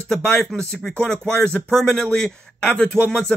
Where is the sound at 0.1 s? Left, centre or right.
Centre.